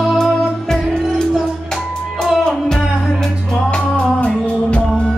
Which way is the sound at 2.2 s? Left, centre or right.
Centre.